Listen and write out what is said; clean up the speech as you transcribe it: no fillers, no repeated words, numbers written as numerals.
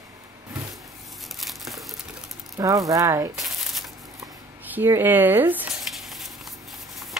All right. Here is